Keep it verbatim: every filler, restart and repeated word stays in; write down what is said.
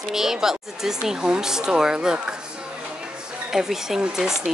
Me, but the Disney Home Store, look. Everything Disney.